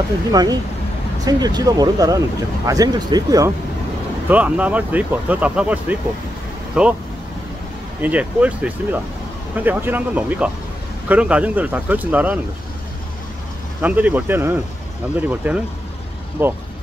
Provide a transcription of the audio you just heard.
같은 희망이 생길지도 모른다라는 거죠. 안 생길 수도 있고요. 더 암담할 수도 있고, 더 답답할 수도 있고, 더 이제 꼬일 수도 있습니다. 근데 확실한 건 뭡니까? 그런 과정들을 다 거친다라는 거죠. 남들이 볼 때는 뭐.